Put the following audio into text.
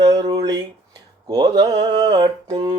அருளி கோதாட்டும்.